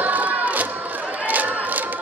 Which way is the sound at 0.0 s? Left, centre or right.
Right.